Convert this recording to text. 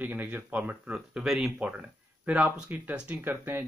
Annexure format पर होता है, जो वेरी इंपॉर्टेंट है। फिर आप उसकी टेस्टिंग करते हैं।